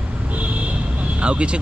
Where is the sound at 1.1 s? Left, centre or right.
Right.